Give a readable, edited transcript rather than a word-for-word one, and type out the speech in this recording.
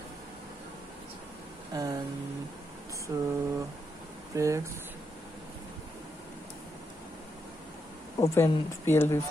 And so press open PLP.